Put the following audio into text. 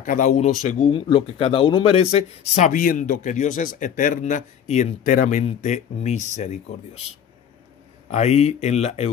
Cada uno según lo que cada uno merece, sabiendo que Dios es eterna y enteramente misericordioso. Ahí en la